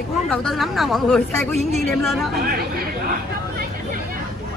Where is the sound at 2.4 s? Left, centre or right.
Right.